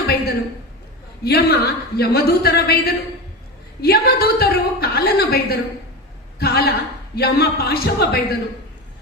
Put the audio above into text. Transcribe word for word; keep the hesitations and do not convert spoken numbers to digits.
ಬೈದನು, ಯಮ ಯಮದೂತರ ಬೈದನು, ಯಮದೂತರು ಕಾಲನ ಬೈದರು, ಕಾಲ ಯಮ ಪಾಶವ ಬೈದನು.